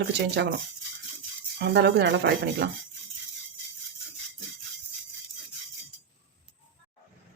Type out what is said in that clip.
Change ஆகணும். அந்த அளவுக்கு நல்லா ஃப்ரை பண்ணிக்கலாம்.